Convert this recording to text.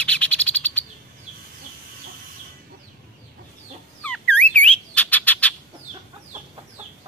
(no speech)